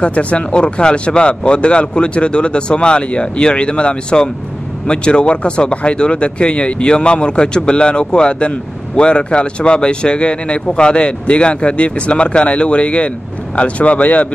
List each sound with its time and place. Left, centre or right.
0.0 s speech: left